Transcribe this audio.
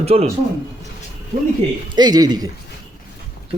চলুন। কোন দিকে? এই যে এইদিকে।